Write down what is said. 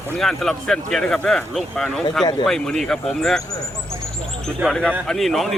ผลงานสลับเส้นเกียร์นะครับเด้อลงป่าหนองทางไฟมือนี้ครับผมนะ สุดยอดเลยครับ อันนี้น้องนี่